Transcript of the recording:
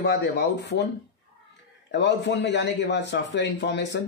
बाद about phone, about phone में जाने के बाद सॉफ्टवेयर इंफॉर्मेशन।